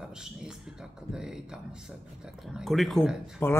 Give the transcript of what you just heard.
Završni ispit, tako da je i tamo sve proteklo najbolje. Koliko u